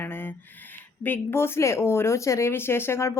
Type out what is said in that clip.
Big ബോസിലെ ഓരോ ചെറിയ വിശേഷങ്ങൾ.